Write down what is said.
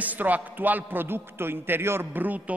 Nuestro actual Producto Interior Bruto.